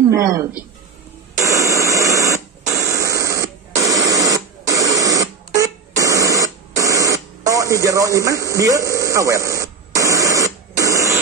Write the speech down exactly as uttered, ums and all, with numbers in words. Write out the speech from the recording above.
Mode. Di jero imah dia awet.